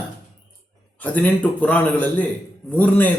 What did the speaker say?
18 ಪುರಾಣಗಳಲ್ಲಿ ಮೂರನೇ.